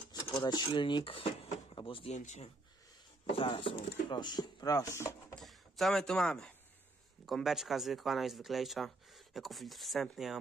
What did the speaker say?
Podać silnik albo zdjęcie. Zaraz, o, proszę, proszę. Co my tu mamy? Gąbeczka zwykła, najzwyklejsza, jako filtr wstępny. Ja mam.